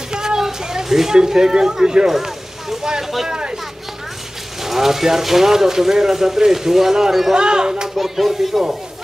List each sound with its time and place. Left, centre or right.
0.1 s a sound: right
1.1 s speech: centre
2.1 s vehicle: centre
2.8 s speech: right
4.6 s speech: centre
7.3 s speech: right
8.0 s a sound: centre